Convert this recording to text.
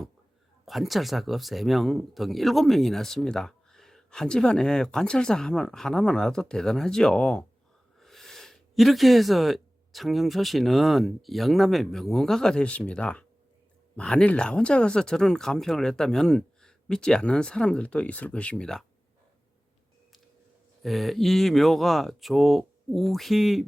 관찰사급 3명 등 7명이 났습니다. 한 집안에 관찰사 하나만 놔도 대단하죠. 이렇게 해서 창녕조씨는 영남의 명문가가 되었습니다. 만일 나 혼자 가서 저런 감평을 했다면 믿지 않는 사람들도 있을 것입니다. 이 묘가 조우희